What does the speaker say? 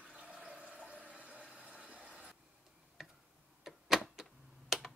(no speech)